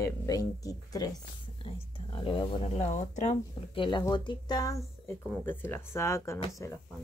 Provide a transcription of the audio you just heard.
23. Ahí está. Le voy a poner la otra porque las gotitas es como que se las saca, no se las.